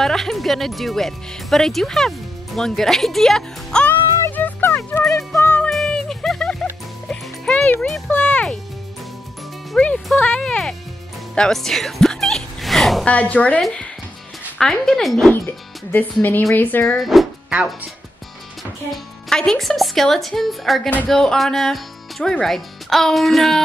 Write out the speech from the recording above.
I'm gonna do with. But I do have one good idea. Oh, I just caught Jordan falling. Hey, replay. Replay it. That was too funny. Jordan, I'm gonna need this mini razor out. Okay. I think some skeletons are gonna go on a joyride. Oh no.